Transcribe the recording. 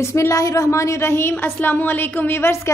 बिस्मिल्लाहिर्रहमानिर्रहीम। अस्सलामुअलैकुम व्यूअर्स,